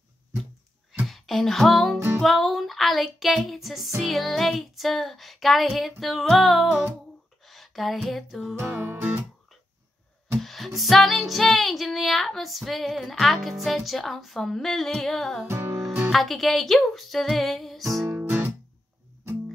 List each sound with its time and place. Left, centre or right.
1.0 s music: centre
10.4 s music: centre
15.4 s music: right
16.1 s music: centre
18.1 s guitar: right